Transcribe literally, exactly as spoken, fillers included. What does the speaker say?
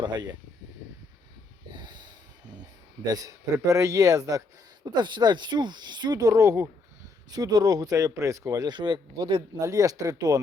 Десь при переїздах. Ну, так считай, всю, всю дорогу, всю дорогу цей оприскувач. Якщо як води налієш три тони.